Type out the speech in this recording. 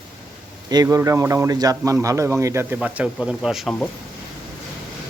এই গরুটা মোটামুটি জাতমান ভালো এবং এটাতে বাচ্চা উৎপাদন করা সম্ভব।